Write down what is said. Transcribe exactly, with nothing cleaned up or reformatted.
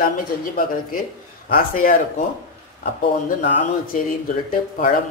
எல்லாமே செஞ்சு பார்க்குறதுக்கு ஆசையாக இருக்கும். அப்போ வந்து நானும் சரின்னு சொல்லிட்டு பழம்.